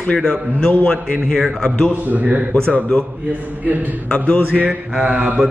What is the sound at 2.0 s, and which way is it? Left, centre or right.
Music, right.